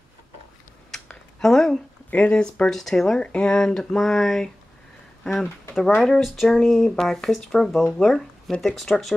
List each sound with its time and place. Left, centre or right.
0.9 s a sound: centre
2.2 s speech: centre
3.2 s speech: centre
6.2 s speech: centre